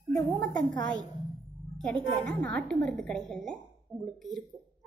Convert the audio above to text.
இந்த ஊமத்தங்காய் கிடைக்கலன்னா நாட்டு மருந்து கடைகளில் உங்களுக்கு இருக்கும்.